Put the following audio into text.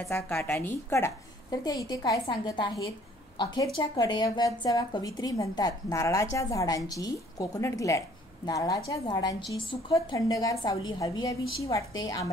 काठ आणि कडा. तर त्या इथे काय सांगत आहेत? अखेरच्या कड्यावरचा कवित्री म्हणतात, नारळाच्या झाडांची, कोकोनट ग्लॅड, नारळाच्या झाडांची सुखद थंडगार सावली हवी हवीशी वाटते.